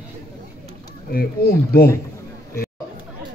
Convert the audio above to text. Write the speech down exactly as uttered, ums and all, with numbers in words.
Un bon.